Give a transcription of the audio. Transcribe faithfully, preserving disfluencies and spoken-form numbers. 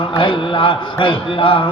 আল্লাহ আল্লাহ।